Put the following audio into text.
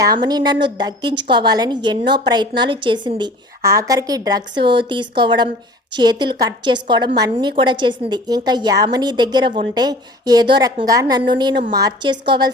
యామిని నన్ను దక్కించుకోవాలని ఎన్నో ప్రయత్నాలు చేసింది. ఆఖరికి డ్రగ్స్ తీసుకోవడం, చేతులు కట్ చేసుకోవడం అన్నీ కూడా చేసింది. ఇంకా యామిని దగ్గర ఉంటే ఏదో రకంగా నన్ను నేను మార్చేసుకోవాల్సి.